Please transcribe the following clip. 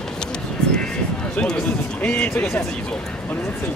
所以你们是自己，这个是自己做。哦，你们自己。